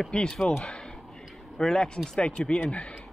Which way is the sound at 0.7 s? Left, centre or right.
Centre.